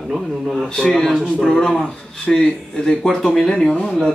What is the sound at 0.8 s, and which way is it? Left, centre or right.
Speech, centre.